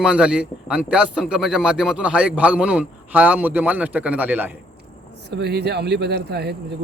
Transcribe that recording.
निर्माण झाली आणि त्याच संकल्पनेच्या माध्यमातून हा एक भाग म्हणून हा मुद्देमाल नष्ट करण्यात आलेला आहे. सब हे जे अंमली पदार्थ आहेत, म्हणजे.